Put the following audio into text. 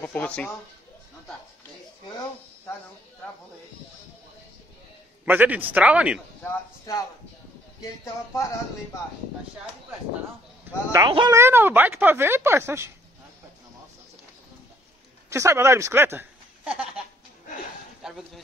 Porra assim. Não tá. Eu? Tá não, travou ele. Mas ele destrava, Nino? Destrava. Porque ele tava parado lá embaixo. A chave, parça, tá não? Dá um rolê na bike pra ver, parça. Você sabe andar de bicicleta? Cara,